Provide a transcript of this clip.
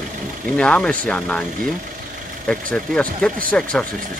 Είναι άμεση ανάγκη εξαιτίας και της έξαρσης της